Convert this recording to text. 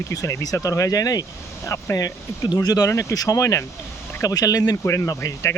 কিছু নেই, ভিসা তো আর হয়ে যায় নাই। আপনি একটু ধৈর্য ধরেন, একটু সময় নেন, টাকা পয়সা লেনদেন করেন না ভাই। টাকা।